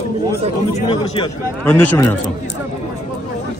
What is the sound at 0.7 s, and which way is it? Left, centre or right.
Speech, centre.